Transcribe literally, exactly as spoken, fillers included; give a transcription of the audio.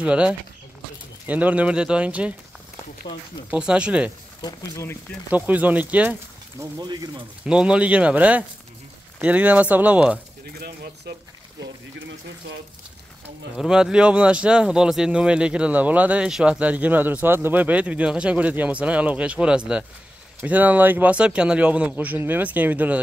Shular, a? Endi bir nomerni aytib yuboringchi. To'qson uchmi? To'qson uchlik. To'qqiz yuz o'n ikki. To'qqiz yuz o'n ikki. Nol nol yigirma bir. Nol nol yigirma bir, a? Telegram, WhatsApplar bor. Telegram, WhatsApp bor. Yigirma to'rt soat onlayn. Hurmatli obunachilar, xudo xohlasa endi nomerli ekranlar bo'ladi. Ish vaqtlari yigirma to'rt soat. Любой payt videoni qachon ko'rayotgan bo'lsangiz, aloqaga chiqaverasizlar. Bittadan like bosib, kanalga obuna bo'lib qo'yishni unutmaymiz. Keyingi videolarda.